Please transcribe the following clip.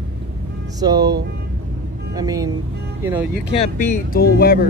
So, I mean, you know, you can't beat Dual Weber.